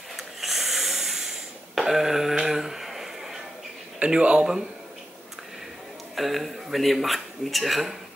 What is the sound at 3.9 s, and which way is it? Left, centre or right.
Speech, right.